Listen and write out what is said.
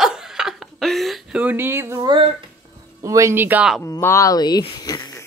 Who needs work when you got Molly?